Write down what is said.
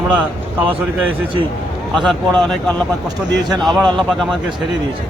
আমরা কাবা শরীফে এসেছি, আসার পর অনেক আল্লাপাক কষ্ট দিয়েছেন, আবার আল্লাপাক আমাকে সেরে দিয়েছেন।